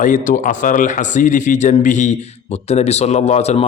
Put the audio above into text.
റഅയ്തു അസറൽ ഹസീരി ഫി ജംബിഹി, മുത്തുനബി സല്ലല്ലാഹു അലൈഹി വസല്ലം.